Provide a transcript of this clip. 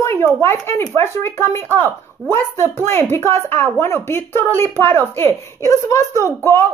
And your wife anniversary coming up. What's the plan? Because I want to be totally part of it. You're supposed to go.